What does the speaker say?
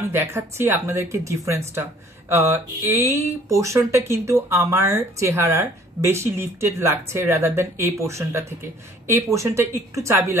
আমি দেখাচ্ছি আপনাদেরকে ডিফারেন্সটা। এই পোর্শনটা কিন্তু আমার চেহারার বেশি লিফটেড লাগছে রাদার দেন এই পোর্শনটা থেকে। এই পোর্শনটা একটু চাবি।